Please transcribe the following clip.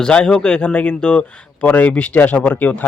যাই হোক, এখানে কিন্তু পরে বৃষ্টি আসার পর কেউ।